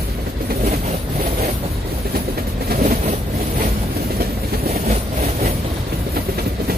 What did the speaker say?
(no speech)